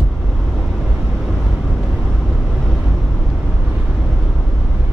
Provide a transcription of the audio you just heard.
(no speech)